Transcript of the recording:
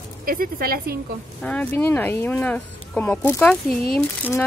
Este te sale a 5. Ah, vienen ahí unas como cucas y unas.